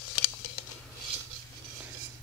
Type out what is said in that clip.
(no speech)